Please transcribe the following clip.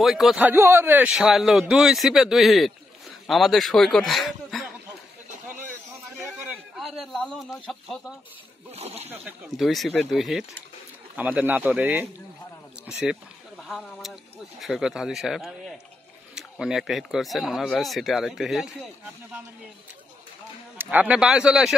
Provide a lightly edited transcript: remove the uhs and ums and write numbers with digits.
সৈকত হাজি, ওরে শালো, দুই সিপে দুই হিট আমাদের সৈকত। দুই সিপে দুই হিট আমাদের নাটোরে সিপ সৈকত হাজি সাহেব, উনি একটা হিট করছেন, ওনার সিটে আরেকটা হিট। আপনি বাইরে চলে আসেন।